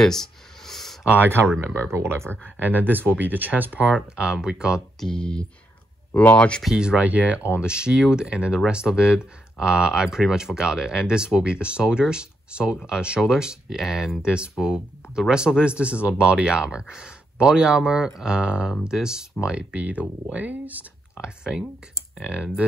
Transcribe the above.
This, I can't remember, but whatever. And then this will be the chest part. We got the large piece right here on the shield, and then the rest of it, I pretty much forgot it. And this will be the shoulders, and this will, the rest of this is a body armor. Body armor, this might be the waist, I think. And this